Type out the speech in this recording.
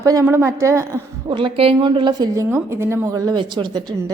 അപ്പോൾ നമ്മൾ മറ്റേ ഉരുളക്കിഴങ്ങ് കൊണ്ടുള്ള ഫില്ലിങ്ങും ഇതിന്റെ മുകളിൽ വെച്ച് കൊടുത്തിട്ടുണ്ട്.